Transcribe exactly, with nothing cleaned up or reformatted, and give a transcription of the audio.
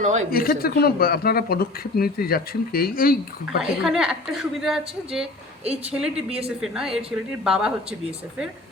এক্ষেত্রে কোনো আপনারা পদক্ষেপ নিতে যাচ্ছেন কি এই এই হ্যাঁ, এখানে একটা সুবিধা আছে যে এই ছেলেটি বিএসএফ এর নয়, এর ছেলেটির বাবা হচ্ছে বিএসএফ এর।